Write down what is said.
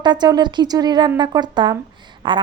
চাউলের খিচুড়ি রান্না করতাম। আর।